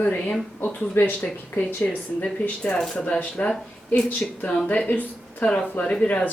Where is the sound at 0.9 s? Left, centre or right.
Left.